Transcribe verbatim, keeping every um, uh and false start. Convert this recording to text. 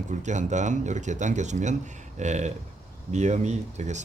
굵게 한 다음 이렇게 당겨주면 에, 미음이 되겠습니다.